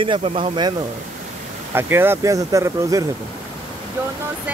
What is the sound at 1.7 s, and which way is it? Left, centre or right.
Speech, centre.